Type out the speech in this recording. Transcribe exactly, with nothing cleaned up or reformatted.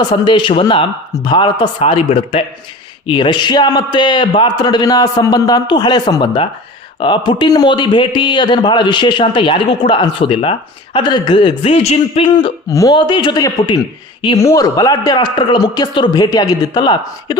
ಸಂದೇಶವನ್ನ ಭಾರತ ಸಾರಿ ಬಿಡುತ್ತೆ. ಈ ರಷ್ಯಾ ಮತ್ತೆ ಭಾರತ ನಡುವಿನ ಸಂಬಂಧ ಅಂತೂ ಹಳೆ ಸಂಬಂಧ. ಆ, ಪುಟಿನ್ ಮೋದಿ ಭೇಟಿ ಅದೇನು ಬಹಳ ವಿಶೇಷ ಅಂತ ಯಾರಿಗೂ ಕೂಡ ಅನ್ಸೋದಿಲ್ಲ. ಆದರೆ ಝಿ ಜಿನ್ಪಿಂಗ್, ಮೋದಿ ಜೊತೆಗೆ ಪುಟಿನ್, ಈ ಮೂವರು ಬಲಾಢ್ಯ ರಾಷ್ಟ್ರಗಳ ಮುಖ್ಯಸ್ಥರು ಭೇಟಿಯಾಗಿದ್ದಿತ್ತಲ್ಲ, ಇದು.